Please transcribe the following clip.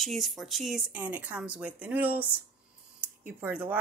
Cheese for cheese, and it comes with the noodles. You pour the water.